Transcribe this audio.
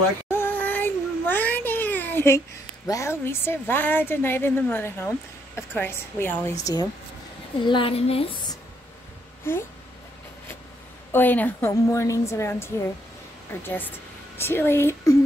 Good morning! Well, we survived a night in the motorhome. Of course, we always do. Lottimus. Hi. Oh, I know, mornings around here are just chilly.